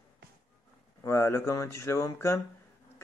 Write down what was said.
و لە comment یش لەبۆم بکەن.